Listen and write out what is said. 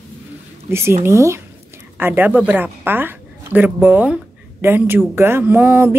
Di sini ada beberapa gerbong dan juga mobil.